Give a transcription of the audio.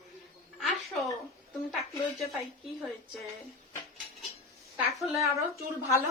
আসো, তুমি টাকলো হয়েছে তাই কি হয়েছে? টাক হলে আরো চুল ভালো।